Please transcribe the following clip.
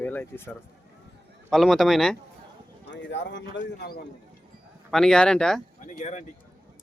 వేలు అయితే ఇస్తారు. పళ్ళు మొత్తమైనా? ఇది 600, ఇది 400. పని గ్యారంటా? పని గ్యారంటీ.